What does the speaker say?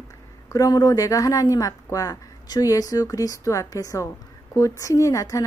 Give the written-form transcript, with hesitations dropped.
그러므로 내가 하나님 앞과 주 예수 그리스도 앞에서 곧 친히 나타나.